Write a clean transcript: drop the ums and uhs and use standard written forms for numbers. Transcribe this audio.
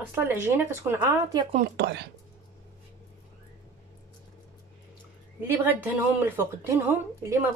أصلا العجينة كتكون عاطياكم الطوع. اللي بغات دهنهم من الفوق دهنهم، اللي ما.